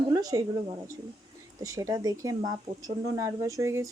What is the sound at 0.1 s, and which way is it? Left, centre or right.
Speech, centre.